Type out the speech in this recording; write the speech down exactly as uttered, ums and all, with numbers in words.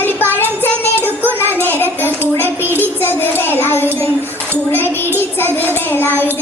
പഴം ചെന്നെടുക്കുന്ന നേരത്ത് കൂടെ പിടിച്ചത് വേലായുധൻ, കൂടെ പിടിച്ചത് വേലായുധൻ.